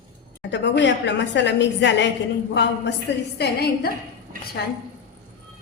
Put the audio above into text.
आता बघूया आपला मसाला मिक्स झाला आहे की नाही. वाव, मस्त दिसतंय ना एकदम छान.